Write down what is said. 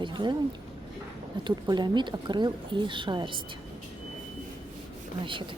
Гривень. А тут поліамід, акрил і шерсть. А ще